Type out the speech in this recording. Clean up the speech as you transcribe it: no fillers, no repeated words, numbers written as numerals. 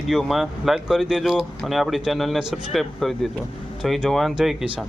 વિડીયોમાં લાઈક કરી દેજો અને આપણી ચેનલને સબસ્ક્રાઈબ કરી દેજો. જય જવાન, જય કિસાન.